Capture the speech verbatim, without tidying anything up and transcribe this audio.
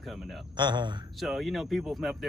Coming up. Uh-huh. So, you know, people from up there.